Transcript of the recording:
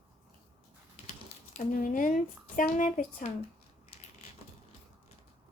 안녕히는 쌍내 배창.